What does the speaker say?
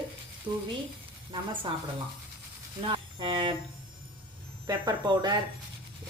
தூவி நம்ம சாப்பிடலாம். இன்னும் பெப்பர் பவுடர்.